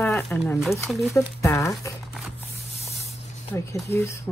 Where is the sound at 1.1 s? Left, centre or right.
Centre.